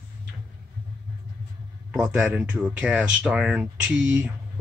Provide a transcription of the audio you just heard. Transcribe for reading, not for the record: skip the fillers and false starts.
Brought that into a cast iron T.